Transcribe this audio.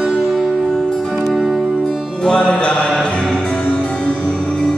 What did I do?